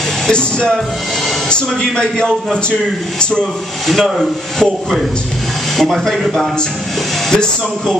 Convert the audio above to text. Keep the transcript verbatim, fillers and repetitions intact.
This is, uh, some of you may be old enough to sort of know Hawkwind, one of my favourite bands. This song called